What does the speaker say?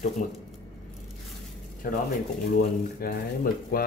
Trục mực. Sau đó mình cũng luồn cái mực qua.